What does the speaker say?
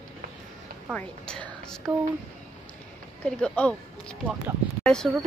Alright, let's go. Gotta go. Oh, it's blocked off. Alright, so we're